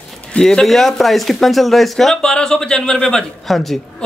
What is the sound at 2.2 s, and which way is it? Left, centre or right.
Speech, centre.